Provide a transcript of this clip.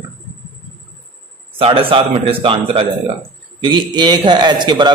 7.5 metre इसका answer आ जाएगा, क्योंकि एक है एच के बराबर।